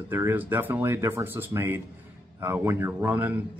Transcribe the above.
There is definitely a difference that's made when you're running.